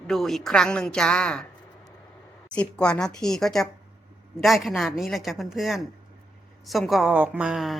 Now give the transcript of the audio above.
ดูอีกครั้งหนึ่งจ้า10 กว่านาทีก็จะ ได้ขนาดนี้แหละจ้ะเพื่อนๆ ส้มก็ออกมา